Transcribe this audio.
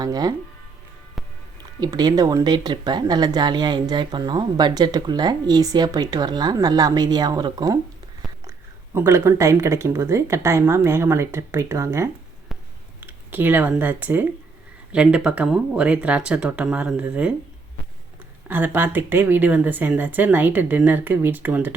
இப்படி இந்த one day ட்ரிப்பை நல்லா ஜாலியாக என்ஜாய் பண்ணோம். பட்ஜெட்டுக்குள்ளே ஈஸியாக போயிட்டு வரலாம். நல்லா அமைதியாகவும் இருக்கும். உங்களுக்கும் டைம் கிடைக்கும்போது கட்டாயமாக மேகமலை ட்ரிப் போயிட்டு வாங்க. கீழே வந்தாச்சு. ரெண்டு பக்கமும் ஒரே திராட்சை தோட்டமாக இருந்தது. அதை பார்த்துக்கிட்டே வீடு வந்து சேர்ந்தாச்சு. நைட்டு டின்னருக்கு வீட்டுக்கு வந்துட்டோம்.